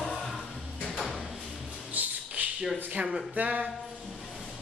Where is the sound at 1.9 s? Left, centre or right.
Right.